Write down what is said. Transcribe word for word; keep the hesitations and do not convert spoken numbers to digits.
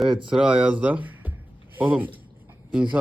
Evet, sıra Ayaz'da. Oğlum insan.